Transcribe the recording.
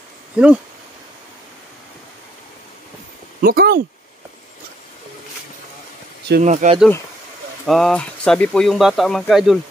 Sino? Mukong! So yun mga ka-idol. Sabi po yung bata mga ka-idol.